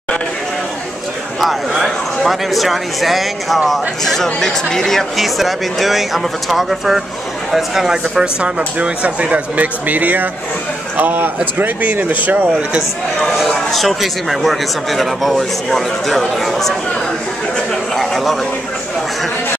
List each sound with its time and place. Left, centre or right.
1.4 s speech: centre
8.1 s a man's voice: centre; by 12.5 s right
13.7 s speech: centre
17.9 s a sound: centre